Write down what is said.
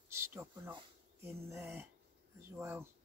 Stop a knot in there as well.